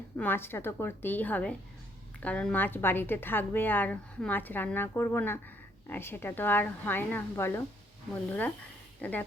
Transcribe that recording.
মাছটা তো করতেই হবে, কারণ মাছ বাড়িতে থাকবে আর মাছ রান্না করব না, আর সেটা তো আর হয় না বলো বন্ধুরা। তা দেখো।